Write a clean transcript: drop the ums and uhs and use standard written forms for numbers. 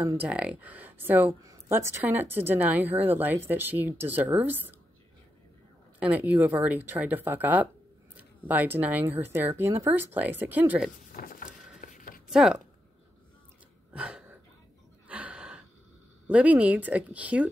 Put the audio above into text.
Someday. So let's try not to deny her the life that she deserves and that you have already tried to fuck up by denying her therapy in the first place at Kindred. So, Libby needs acute